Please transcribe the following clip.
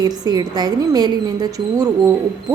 ಸೇರಿಸಿ ಇಡ್ತಾಯಿದ್ದೀನಿ. ಮೇಲಿನಿಂದ ಚೂರು ಉಪ್ಪು.